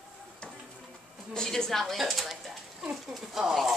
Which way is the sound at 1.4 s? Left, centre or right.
Centre.